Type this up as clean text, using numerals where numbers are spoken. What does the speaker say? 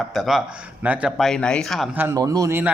แต่ก็นะจะไปไหนข้ามถนนนู่นนี่นั่น